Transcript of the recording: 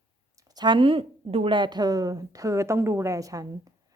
ฉันดูแลเธอ เธอต้องดูแลฉัน